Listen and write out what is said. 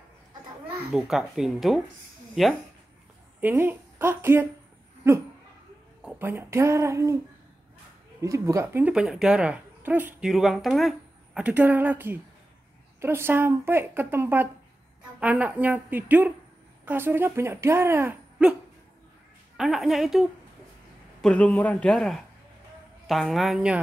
Buka pintu, ya. Ini kaget. Loh, kok banyak darah ini? Jadi buka pintu banyak darah. Terus di ruang tengah ada darah lagi. Terus sampai ke tempat anaknya tidur, kasurnya banyak darah. Loh, anaknya itu berlumuran darah. Tangannya.